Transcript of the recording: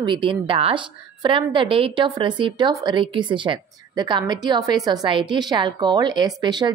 Within dash from the date of receipt of requisition. The committee of a society shall call a special.